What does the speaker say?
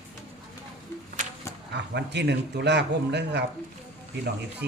อ่ะวันที่ 1 ตุลาคมนะครับ พี่น้อง FC